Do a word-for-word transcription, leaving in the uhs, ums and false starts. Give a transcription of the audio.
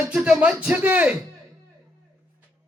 చచ్చుట మంచిది.